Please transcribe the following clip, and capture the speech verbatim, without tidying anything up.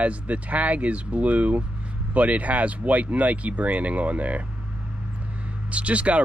As the tag is blue, but it has white Nike branding on there. It's just got a